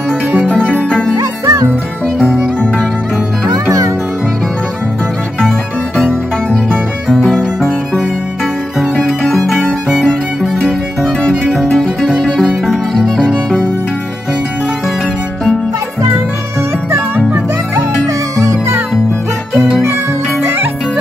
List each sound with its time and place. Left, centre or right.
0.6 s music: right
0.8 s music: centre
1.4 s music: right
2.1 s music: centre
7.1 s music: centre
17.7 s music: right